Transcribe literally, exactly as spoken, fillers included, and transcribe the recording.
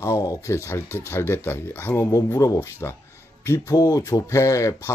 아, 오케이. 잘, 잘 됐다. 한번 뭐 물어봅시다. Before 조폐.